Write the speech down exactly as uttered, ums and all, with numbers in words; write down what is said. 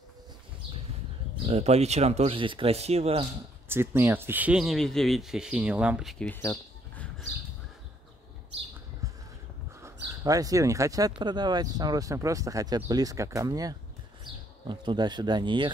По вечерам тоже здесь красиво. Цветные освещения везде, видите, синие лампочки висят. Квартиры не хотят продавать, сам родственник просто хотят близко ко мне. Вот туда-сюда не ехать.